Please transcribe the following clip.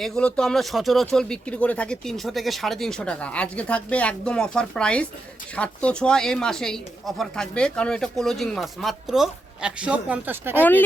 এগুলো তো আমরা সচরাচর বিক্রি করে থাকি 300 থেকে 350 টাকা। আজকে থাকবে একদম অফার প্রাইস, 700 ছোঁয়া এই মাসেই অফার থাকবে, কারণ এটা ক্লোজিং মাস, মাত্র 150 টাকা।